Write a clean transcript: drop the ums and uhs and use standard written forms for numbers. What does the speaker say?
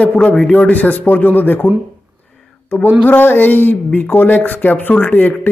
পুরো ভিডিওটি শেষ পর্যন্ত দেখুন। তো বন্ধুরা, এই বিকোলেক্স ক্যাপসুলটি একটি